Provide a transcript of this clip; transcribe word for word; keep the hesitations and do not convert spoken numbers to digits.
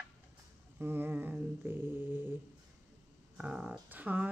And the uh, tie.